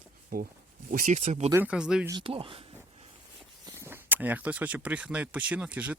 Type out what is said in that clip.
У усіх цих будинках здають житло. А як хтось хоче приїхати на відпочинок і жити.